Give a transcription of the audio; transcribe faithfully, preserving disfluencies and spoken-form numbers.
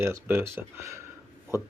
Я збився. От.